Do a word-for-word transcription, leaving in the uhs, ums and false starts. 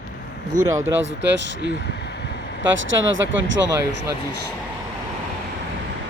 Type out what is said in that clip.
Góra od razu też i ta ściana zakończona już na dziś.